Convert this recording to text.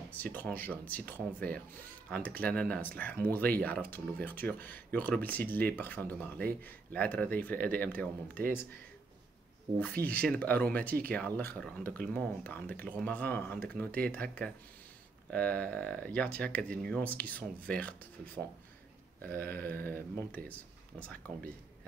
Citron jaune، citron vert، عندك الاناناس، الحموضيه، عرفت l'ouverture، يقرب ل Cidlé Parfums de Marly. العطر هذا في الأداء نتاعو ممتاز وفيه جانب aromatique على الآخر، عندك ال menthe، عندك ال romarin، عندك نوتات هكا، يعطي هكا des nuances qui sont vertes في ال fond. ممتاز، ننصحكم به.